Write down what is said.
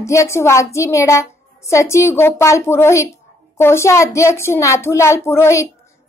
अध्यक्ष वाघजी मेड़ा, सचिव गोपाल पुरोहित, कोषाध्यक्ष नाथूलाल पुरोहित,